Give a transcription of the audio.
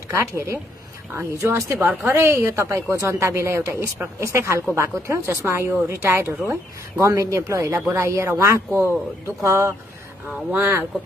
भेटघाट हेरेँ। हिजो अस्ति भर्खरै यो तपाईँको जनता बेला एउटा यस्तै खालको भएको थियो, जसमा यो रिटायर्डहरू है, गभर्मेन्ट एम्प्लोइहरूलाई बोलाइएर उहाँको दुःख, उहाँहरूको।